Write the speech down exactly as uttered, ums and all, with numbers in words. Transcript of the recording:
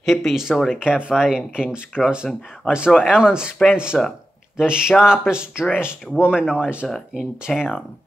Hippie sort of cafe in King's Cross, and I saw Alan Spencer, the sharpest dressed womanizer in town.